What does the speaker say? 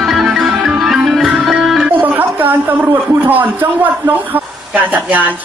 ผู้บังคับการตำรวจภูธรจังหวัดหนองคาย การจัดงาน